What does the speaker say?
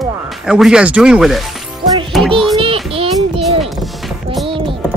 And what are you guys doing with it? We're hitting it and doing cleaning.